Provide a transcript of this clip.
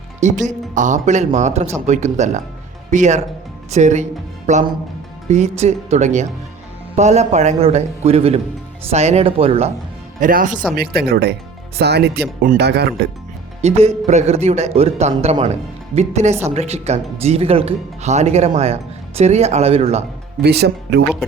ഇത് ആപ്പിളിൽ മാത്രം സംഭവിക്കുന്നതല്ല. Pear, cherry, plum, peach തുടങ്ങിയ പല പഴങ്ങളുടെ കുരുവിലും സയനൈഡ് പോലുള്ള രാസസംയുക്തങ്ങളുടെ സാന്നിധ്യം ഉണ്ടാകാറുണ്ട്. ഇത് പ്രകൃതിയുടെ ഒരു തന്ത്രമാണ്. വിത്തിനെ സംരക്ഷിക്കാൻ ജീവികൾക്ക് ഹാനികരമായ ചെറിയ അളവിലുള്ള വിഷം രൂപപ്പെടുത്തുന്നു.